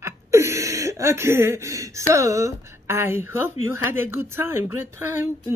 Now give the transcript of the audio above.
Okay, so I hope you had a good time, great time.